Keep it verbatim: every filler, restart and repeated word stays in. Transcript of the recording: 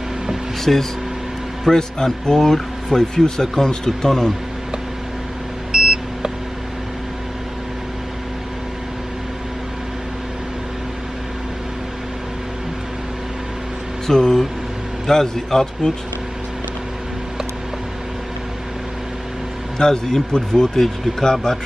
It says press and hold for a few seconds to turn on. So that's the output, that's the input voltage, the car battery.